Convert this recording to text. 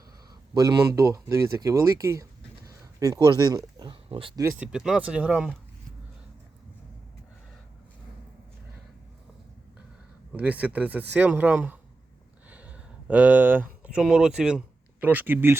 Бельмондо, дивіться, який великий. Він кожний ось 215 грам. 237 грам. В цьому році він трошки більше.